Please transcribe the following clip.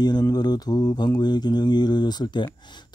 이유는 바로 두 방법의 균형이 이루어졌을 때.